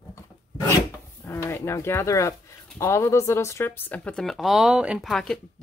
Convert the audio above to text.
All right, now gather up all of those little strips and put them all in pocket